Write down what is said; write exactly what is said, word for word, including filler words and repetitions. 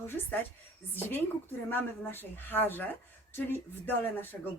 Korzystać z dźwięku, który mamy w naszej harze, czyli w dole naszego.